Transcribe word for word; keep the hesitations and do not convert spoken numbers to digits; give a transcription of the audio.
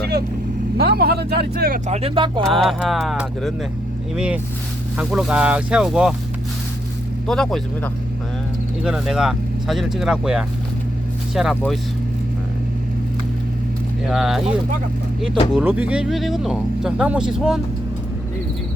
지금 나무 하는 자리 저희가 잘 된다고. 아하, 그렇네. 이미 한 쿨러 깍 채우고 또 잡고 있습니다. 예, 이거는 내가 사진을 찍어놨고야. 시야라 보이스. 예. 야, 이, 이 또 뭘로 비교해줘야 되겠노? 자, 나무씨 손.